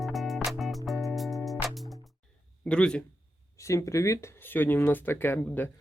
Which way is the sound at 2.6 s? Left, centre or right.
Centre.